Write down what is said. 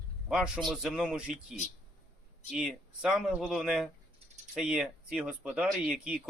В вашому земному житті. І саме головне, це є ці господарі, які